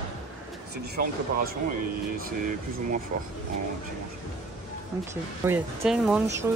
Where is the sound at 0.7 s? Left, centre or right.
Right.